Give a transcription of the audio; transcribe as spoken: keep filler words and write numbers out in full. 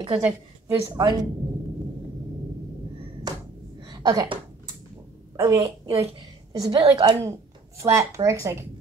Because like there's un. Okay. I mean, like there's a bit like un flat bricks, like.